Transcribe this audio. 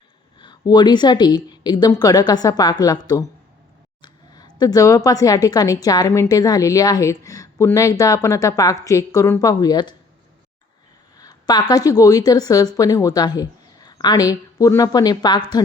वडीसाठी एकदम कडक असा पाक लागतो. तर जवळपास या ठिकाणी 4 मिनिटे झालेली आहेत. पुन्हा एकदा आपण आता पाक चेक करून पाहूयात. पाकाची गोळी तर सहजपणे होत आहे आणि पूर्णपणे पाक थंड.